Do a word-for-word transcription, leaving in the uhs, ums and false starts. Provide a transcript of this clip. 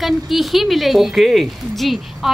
की ही मिलेगी। ओके। जी। और।